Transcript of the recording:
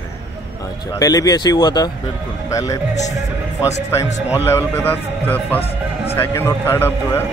अच्छा, पहले भी ऐसे ही हुआ था? बिल्कुल, पहले first time small level पे था, फर्स्ट, सेकंड और थर्ड अब जो है।